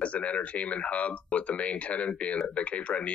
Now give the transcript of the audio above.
As an entertainment hub, with the main tenant being the Cape Breton.